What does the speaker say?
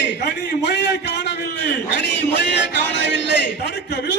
கனி மொழியை காணவில்லை. கனி மொழியை காணவில்லை. தடுக்கவில்லை.